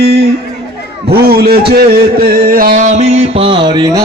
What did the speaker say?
ভুলে যেতে আমি পারি না।